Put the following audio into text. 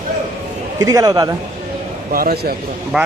किती गेला होता आता? 1211.